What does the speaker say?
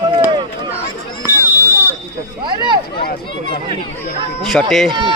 শটে।